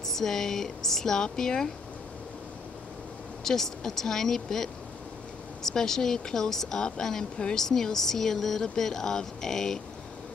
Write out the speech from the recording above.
Say sloppier, just a tiny bit, especially close up and in person you'll see a little bit of a